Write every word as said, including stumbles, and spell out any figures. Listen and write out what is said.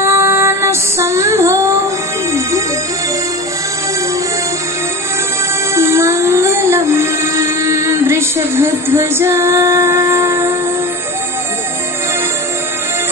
Shambho Mangalam Vrishabhadhwaja.